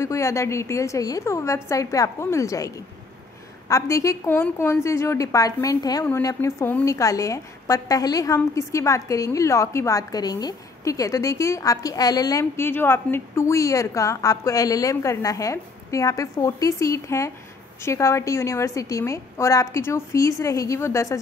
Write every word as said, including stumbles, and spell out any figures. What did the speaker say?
कोई other detail चाहिए तो वो वेबसाइट पे आपको मिल जाएगी। आप देखिए कौन कौन से जो डिपार्टमेंट हैं उन्होंने अपने फॉर्म निकाले हैं, पर पहले हम किसकी बात करेंगे, लॉ की बात करेंगे, ठीक है। तो देखिए आपकी L L M की जो आपने टू ईयर का आपको L L M करना है तो यहाँ पे फोर्टी सीट है शेखावाटी यूनिवर्सिटी में, और आपकी जो फीस रहेगी वो दस हज़ार।